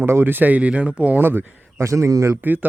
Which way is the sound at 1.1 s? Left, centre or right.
Right.